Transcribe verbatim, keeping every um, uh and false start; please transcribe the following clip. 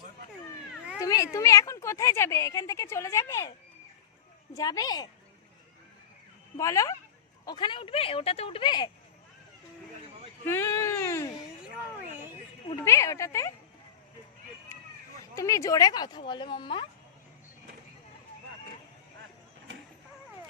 তুমি তুমি এখন কোথায় যাবে? এখান থেকে চলে যাবে? যাবে বলো? ওখানে উঠবে? ওটাতে উঠবে? হুম, উঠবে ওটাতে? তুমি জোরে কথা বলো মাম্মা।